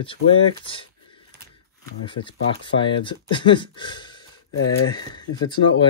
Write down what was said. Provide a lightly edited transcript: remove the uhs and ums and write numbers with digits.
It's worked or if it's backfired. If it's not